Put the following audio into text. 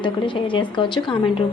కూడా షేర్ చేసుకోవచ్చు కామెంట్.